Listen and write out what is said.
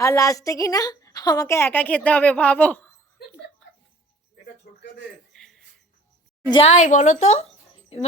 আর লাস্টে কি না আমাকে একা খেতে হবে, ভাবো। যাই বলো তো।